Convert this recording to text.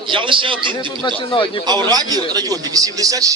Я лише один депутат, а в раді районній 86.